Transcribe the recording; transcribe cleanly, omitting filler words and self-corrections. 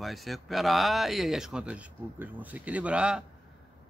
Vai se recuperar e aí as contas públicas vão se equilibrar.